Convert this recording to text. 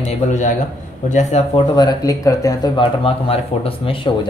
Enable हो जाएगा और जैसे आप फोटो वगैरह क्लिक करते हैं तो वाटरमार्क हमारे फोटोज़ में शो हो जाएगा।